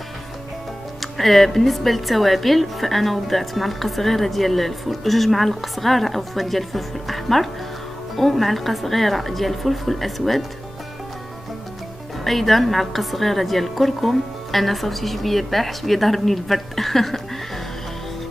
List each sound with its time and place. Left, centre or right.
1.1 s speech: centre
12.3 s speech: centre